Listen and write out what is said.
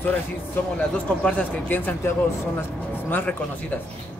Ahora sí, somos las dos comparsas que aquí en Santiago son las más reconocidas.